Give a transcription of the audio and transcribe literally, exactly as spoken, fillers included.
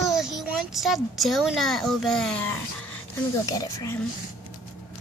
Oh, he wants that donut over there. Let me go get it for him.